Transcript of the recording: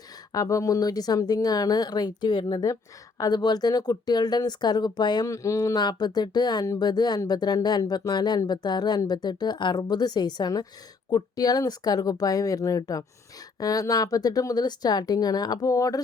അപ്പോൾ 300 സംതിങ് ആണ് റേറ്റ് വരുന്നത്. അതുപോലെ തന്നെ കുട്ടികളുടെ നിസ്കാര കുപ്പായം 48, 50, 52, 54, 56, 58, 60 സൈസാണ് കുട്ടികളെ നിസ്കാര കുപ്പായം വരുന്നത് കേട്ടോ. 48 മുതൽ സ്റ്റാർട്ടിംഗ് ആണ്. അപ്പോൾ ഓർഡർ.